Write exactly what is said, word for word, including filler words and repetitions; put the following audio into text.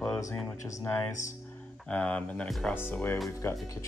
Closing, which is nice. Um, and then across the way, we've got the kitchen.